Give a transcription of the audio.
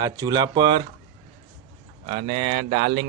આ ચૂલા પર અને ડાર્લિંગ.